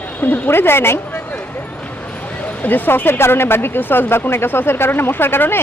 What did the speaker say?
কিন্তু পুড়ে যায় নাই, যে সসের কারণে, বারবিকিউ সস বা কোনো একটা সসের কারণে, মশলার কারণে।